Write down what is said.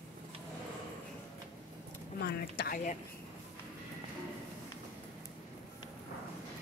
I'm on a diet.